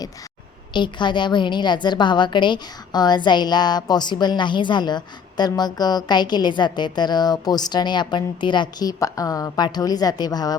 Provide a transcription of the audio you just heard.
एखाद्या बहिणीला जर भावाकडे जायला पॉसिबल नाही झालं तर मग काय केले जाते, तर पोस्टाने आपण ती राखी पाठवली जाते भावा.